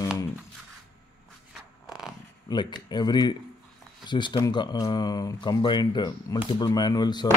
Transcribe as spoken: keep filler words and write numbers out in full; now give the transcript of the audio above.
Like every system uh, combined, uh, multiple manuals are.